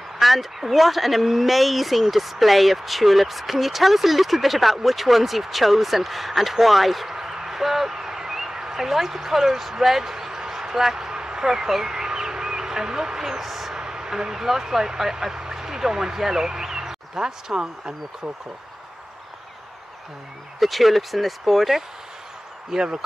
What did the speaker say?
And what an amazing display of tulips. Can you tell us a little bit about which ones you've chosen and why? Well, I like the colours red, black, purple, and no pinks, and I would not like, I particularly don't want yellow. Plastong and Rococo. The tulips in this border? Yeah,